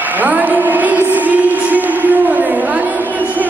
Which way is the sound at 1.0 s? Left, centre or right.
Right.